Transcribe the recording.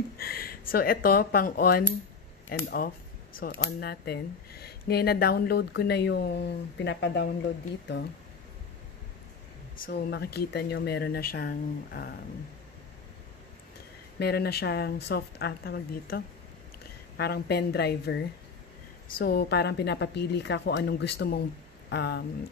So, ito, pang on and off. So, on natin. Ngayon, na-download ko na yung pinapa-download dito. So, makikita nyo, meron na siyang soft, tawag dito, parang pen driver. So, parang pinapapili ka kung anong gusto mong